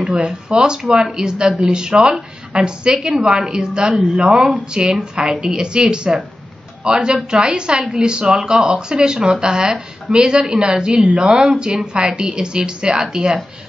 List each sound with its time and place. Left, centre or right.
0.0 s a woman's voice: centre